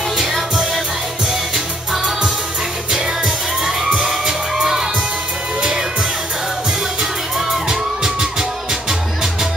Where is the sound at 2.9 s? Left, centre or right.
Centre.